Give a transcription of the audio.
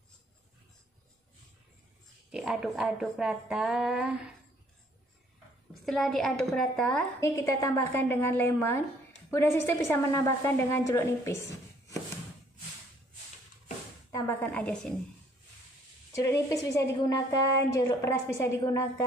Diaduk-aduk rata. Setelah diaduk rata, ini kita tambahkan dengan lemon. Bunda Sister bisa menambahkan dengan jeruk nipis. Tambahkan aja sini. Jeruk nipis bisa digunakan, jeruk peras bisa digunakan.